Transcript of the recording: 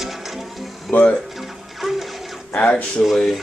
But actually,